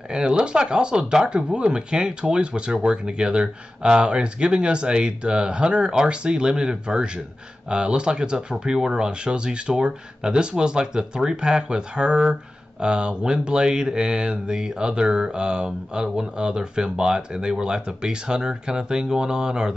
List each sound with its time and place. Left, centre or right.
0.1 s speech: right